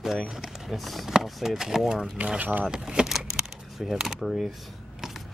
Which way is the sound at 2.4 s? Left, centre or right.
Right.